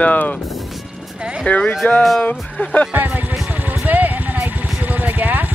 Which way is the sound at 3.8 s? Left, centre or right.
Right.